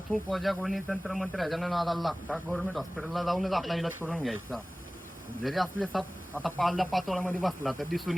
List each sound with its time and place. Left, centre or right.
0.1 s speech: centre